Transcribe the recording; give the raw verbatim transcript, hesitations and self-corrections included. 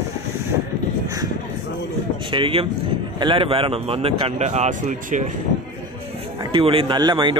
ശരിക്കും എല്ലാവരും വരണം, വന്ന് കണ്ട് ആസ്വദിച്ച് അടിപൊളി നല്ല മൈൻഡ്.